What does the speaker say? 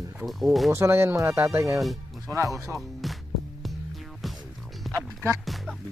Uso na yan mga tatay ngayon. Uso na, uso. Abigat.